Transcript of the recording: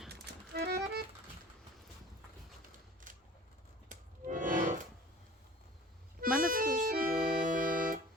У мене включено.